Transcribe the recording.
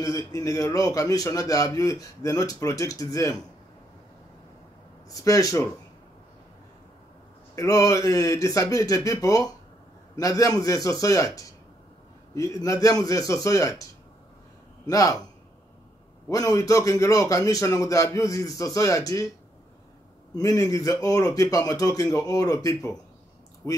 In the law commission, they abuse, they not protect them. Special. Law, disability people, na them the society. Na them the society. Now, when we talking law commission on the abuse in society, meaning the all people, I'm talking all people. We